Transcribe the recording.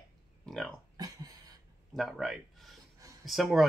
No, not right. Somewhere on